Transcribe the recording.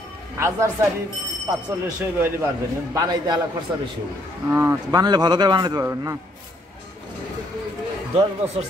হাজার চারি 4500 হইলে পারবেন, বানাইতে হলে খরচা বেশি হবে। আচ্ছা, বানালে ভালো করে বানাতে পারবেন না? 10 বছর।